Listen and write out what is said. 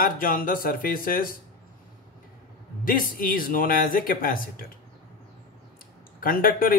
On the surfaces. This is known as a capacitor. Conductor.